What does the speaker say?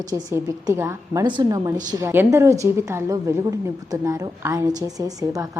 చేసే వ్యక్తిగా, మనసున్న మనిషిగా ఎందరో జీవితాల్లో వెలుగును నింపుతున్నారు ఆయన చేసే సేవా.